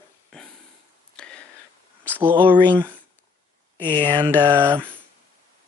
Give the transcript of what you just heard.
It's a little O-ring, and